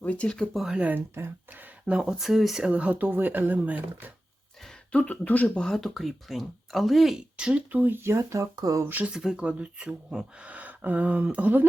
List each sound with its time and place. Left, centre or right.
0.0 s speech: left
0.5 s speech: centre
0.8 s speech: right
1.9 s speech: centre
2.6 s speech: right
4.9 s speech: left
5.5 s speech: centre
7.2 s speech: centre
7.7 s speech: right
8.8 s speech: right
9.0 s speech: centre